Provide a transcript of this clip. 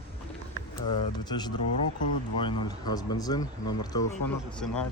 2002 року, 2.0 газ бензин, номер телефону, ціна.